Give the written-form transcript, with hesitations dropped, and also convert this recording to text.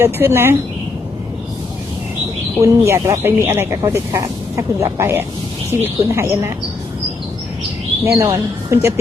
กิดขึ้นนะ คุณอย่ากลับไปมีอะไรกับเขาเด็ดขาด ถ้าคุณกลับไปอ่ะ ชีวิตคุณหายนะ แน่นอน คุณจะ